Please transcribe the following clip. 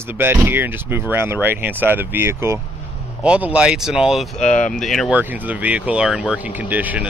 The bed here and just move around the right hand side of the vehicle. All the lights and all of the inner workings of the vehicle are in working condition.